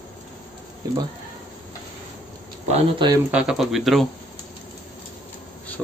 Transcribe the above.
Diba? Paano tayo makakapag-withdraw? So,